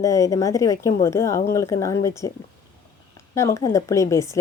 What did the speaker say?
இது மாதிரி வைக்கும்போது அவங்களுக்கு நான்வெஜ்ஜு, நமக்கு அந்த புளி பேஸில்.